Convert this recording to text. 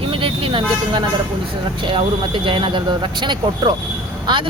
Immediately ನನಗೆ Tunganagar police ರಕ್ಷೆ ಅವರು ಮತ್ತು ಜಯನಗರದವರು ರಕ್ಷಣೆ ಕೊಟ್ಟರು. ಆದರೆ.